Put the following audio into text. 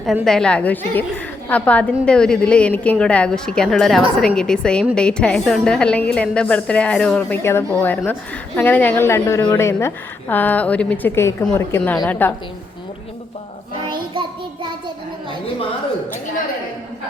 എന്തായാലും ആഘോഷിക്കും. അപ്പോൾ അതിന്റെ ഒരു ഇതിൽ എനിക്കും കൂടെ ആഘോഷിക്കാനുള്ളൊരു അവസരം കിട്ടി, സെയിം ഡേറ്റ് ആയതുകൊണ്ട്. അല്ലെങ്കിൽ എന്റെ ബർത്ത്ഡേ ആരും ഓർമ്മിക്കാതെ പോകുമായിരുന്നു. അങ്ങനെ ഞങ്ങൾ രണ്ടുപേരും കൂടെ ഇന്ന് ഒരുമിച്ച് കേക്ക് മുറിക്കുന്നതാണ് കേട്ടോ. ഈ കത്തി.